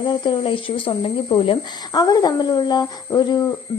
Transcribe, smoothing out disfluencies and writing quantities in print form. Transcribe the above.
പലതരത്തിലുള്ള ഇഷ്യൂസ് ഉണ്ടെങ്കിൽ പോലും അവർ തമ്മിലുള്ള ഒരു